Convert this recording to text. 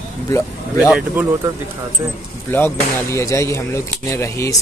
Red bull होता दिखाते हैं। ब्लॉग बना लिया जाए कि हम लोग कितने रईस।